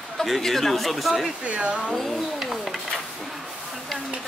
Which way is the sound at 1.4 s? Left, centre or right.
Right.